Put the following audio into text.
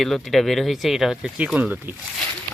লতিটা বের হয়েছে এটা হচ্ছে চিকন লতি।